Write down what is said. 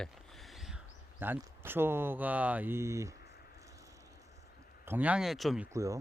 난초가 이 동양에 좀 있고요.